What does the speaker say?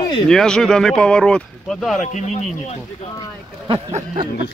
Неожиданный поворот. Подарок имениннику.